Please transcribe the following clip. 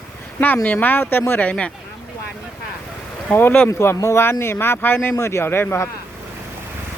น้ำนี่มาแต่เมื่อใดแม่ มาเมื่อวานนี้ค่ะ โอ้เริ่มท่วมเมื่อวานนี่มาภายในมื้อเดียวเลยบ่ครับ